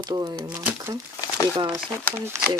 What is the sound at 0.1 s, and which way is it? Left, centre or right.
Speech, right.